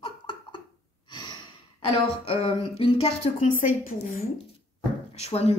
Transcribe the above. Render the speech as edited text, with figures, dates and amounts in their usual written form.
Alors, une carte conseil pour vous, choix numéro